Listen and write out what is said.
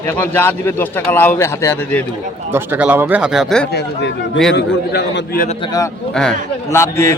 এখন যা দিবে 10 টাকা লাভ হবে, হাতে হাতে দিয়ে দেবো। 10 টাকা লাভ হবে, হাতে হাতে হাতে হাতে দিয়ে দেবো। দিয়ে দিবে। গরু দুটো আমার 2000 টাকা লাভ দিয়ে।